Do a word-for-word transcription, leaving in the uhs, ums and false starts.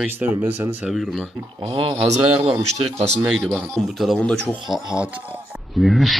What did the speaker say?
İstemiyorum, ben seni seviyorum ha. Aa, hazır ayar varmış, direkt kasılmaya gidiyor bakın. Bu telefonda çok ha hat. Konuş.